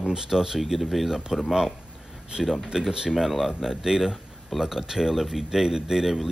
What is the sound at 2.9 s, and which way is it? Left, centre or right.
Speech, right.